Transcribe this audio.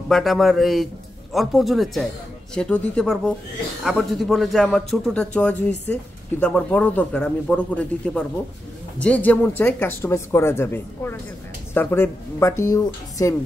But আমার এই অল্প ওজনের চাই, সেটাও দিতে পারবো। আবার যদি বলে যে আমার ছোটটা চয়েস হয়েছে কিন্তু আমার বড় দরকার, আমি বড় করে দিতে পারবো। যে যেমন চাই কাস্টমাইজ করা যাবে। তারপরে বাটিও সেম।